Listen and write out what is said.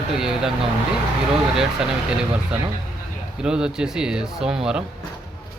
ఏ విధంగా ఉంది, ఈరోజు రేట్స్ అనేవి తెలియపరుస్తాను. ఈరోజు వచ్చేసి సోమవారం.